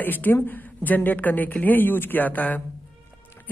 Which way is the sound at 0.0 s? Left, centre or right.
Left.